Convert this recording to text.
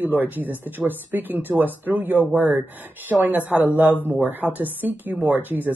Lord Jesus, that you are speaking to us through your word, showing us how to love more, how to seek you more, Jesus.